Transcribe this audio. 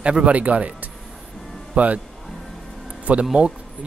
Everybody got it. But for the more,